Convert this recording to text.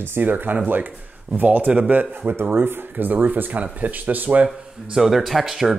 See, they're kind of like vaulted a bit with the roof because the roof is kind of pitched this way. So they're textured.